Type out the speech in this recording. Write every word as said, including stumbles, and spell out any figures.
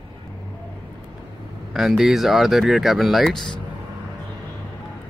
And these are the rear cabin lights.